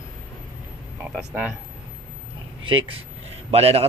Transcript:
Pangtas na. 6. Bale na.